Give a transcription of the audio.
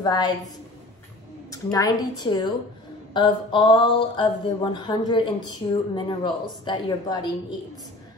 Provides 92 of all of the 102 minerals that your body needs.